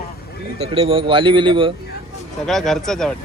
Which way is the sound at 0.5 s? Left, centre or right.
Centre.